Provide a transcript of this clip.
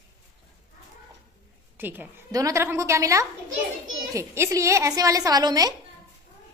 ठीक है, दोनों तरफ हमको क्या मिला? ठीक, इसलिए ऐसे वाले सवालों में।